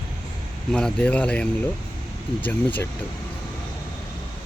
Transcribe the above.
మన దేవాలయంలో జమ్మి చెట్టు.